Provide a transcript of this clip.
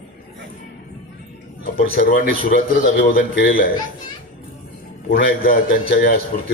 आपण सर्वांनी सुरुवातीलाच अभिवादन केलेलं आहे. पुन्हा एकदा त्यांच्या या स्मृती.